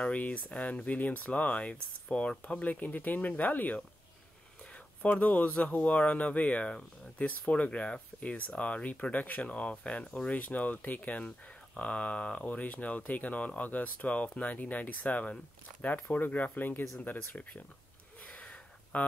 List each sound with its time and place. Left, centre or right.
0.0 s speech: left
5.0 s speech: left
18.2 s a sound: left